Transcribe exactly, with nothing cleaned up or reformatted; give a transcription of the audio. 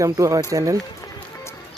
Welcome to our channel.